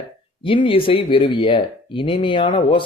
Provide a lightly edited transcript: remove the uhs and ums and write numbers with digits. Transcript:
இன் இசை வெறுவிய இனிமையான.